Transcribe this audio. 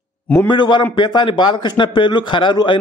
ముమ్మిడివరం పితాని బాలకృష్ణ పేర్లు ఖరారు అయిన.